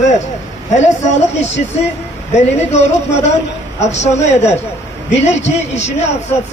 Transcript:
Hele sağlık işçisi belini doğrultmadan akşamı eder. Bilir ki işini aksatsa.